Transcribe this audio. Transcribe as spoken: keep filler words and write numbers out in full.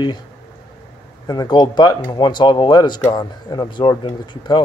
In the gold button once all the lead is gone and absorbed into the cupel.